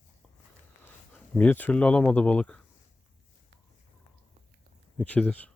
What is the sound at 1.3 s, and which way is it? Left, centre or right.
Speech, centre.